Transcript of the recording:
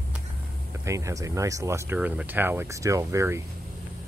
The paint has a nice luster and the metallic still very